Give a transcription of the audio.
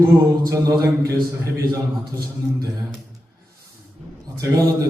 전 노장님께서 협의회장을 맡으셨는데 제가.